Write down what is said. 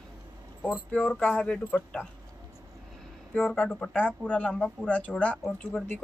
और प्योर का है वे दुपट्टा, प्योर का दुपट्टा है, पूरा लंबा पूरा चौड़ा। और चुगर्दी।